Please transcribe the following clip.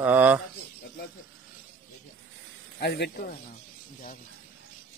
అది పెట్టు.